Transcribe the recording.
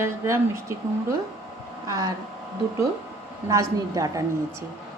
গ্রাম মিষ্টি কুমড়ো আর দুটো নাজনির ডাঁটা নিয়েছি।